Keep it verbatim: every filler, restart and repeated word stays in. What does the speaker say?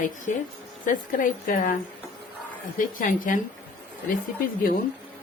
Like, share, subscribe करा. असे छान छान रेसिपीज घेऊन.